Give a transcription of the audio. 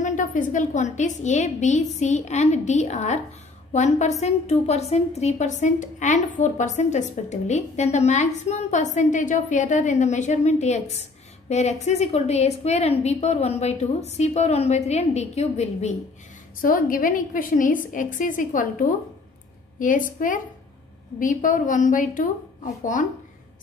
Of physical quantities A, B, C and D are 1%, 2%, 3% and 4% respectively. Then the maximum percentage of error in the measurement X, where X is equal to A square and B power 1 by 2, C power 1 by 3 and D cube will be. So given equation is X is equal to A square B power 1 by 2 upon